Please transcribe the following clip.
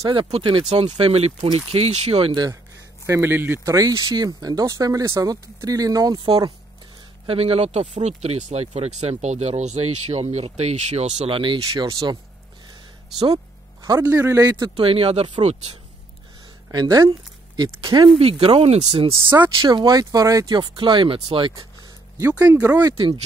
So I put in its own family Punicaceae or in the family Lythraceae, and those families are not really known for having a lot of fruit trees, like for example the Rosaceae or Myrtaceae or Solanaceae or so. So hardly related to any other fruit. And then it can be grown in such a wide variety of climates, like you can grow it in